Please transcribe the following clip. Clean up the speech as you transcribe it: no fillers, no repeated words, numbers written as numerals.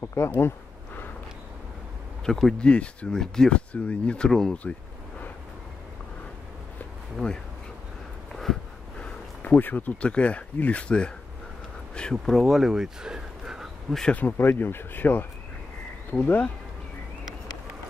Пока он такой действенный, девственный, нетронутый. Ой. Почва тут такая илистая, все проваливается. Ну, сейчас мы пройдемся. Сначала туда.